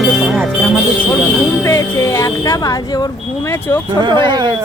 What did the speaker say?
সময় আজকে আমাদের ছিল না। ঘুম পেয়েছে, 1টা বাজে, ওর ঘুমে চোখ ছোট হয়ে গেছে।